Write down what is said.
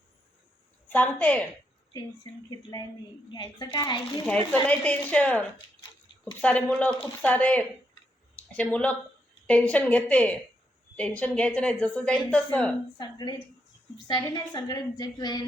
सांगते. टेन्शन घेतलंय मी, घ्यायचं काय आहे? घेऊन. घ्यायचं नाही टेन्शन. खूप सारे मुलं, खूप सारे असे मुलं टेन्शन घेते. टेन्शन घ्यायचं नाही, जसं जाईल तसं. टेन्शन सगळे, खूप सारे नाही, सगळे जे.